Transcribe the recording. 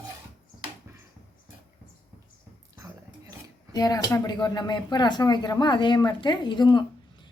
அவ்வளோதான். இதே ரசம் பிடிக்கும். நம்ம எப்போ ரசம் வைக்கிறோமோ அதே மாதிரி தான் இதுவும்.